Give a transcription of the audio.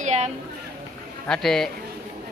Ayam. Adik.